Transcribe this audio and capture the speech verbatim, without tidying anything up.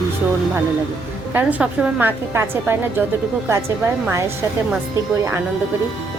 ভীষণ ভালো লাগে, কারণ সবসময় মাকে কাছে পায় না, যতটুকু কাছে পায় মায়ের সাথে মাস্তি করি, আনন্দ করি।